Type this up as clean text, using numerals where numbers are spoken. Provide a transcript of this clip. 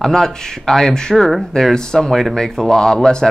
I am sure there's some way to make the law less